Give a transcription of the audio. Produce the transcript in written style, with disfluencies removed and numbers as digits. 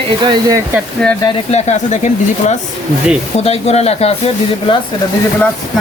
এটা এই যে ডাইরেক্ট লেখা আছে দেখেন ডিজি প্লাস, খোদাই করে লেখা আছে ডিজি প্লাস। এটা ডিজি প্লাস।